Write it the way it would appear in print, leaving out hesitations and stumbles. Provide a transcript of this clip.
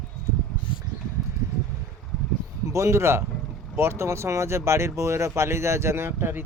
বন্ধুরা, বর্তমান সমাজে বাড়ির বউয়েরা পালিয়ে যায় যেন একটা।